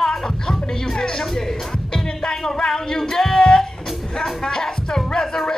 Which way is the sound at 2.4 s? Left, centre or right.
Centre.